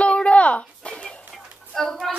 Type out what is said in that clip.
Load up.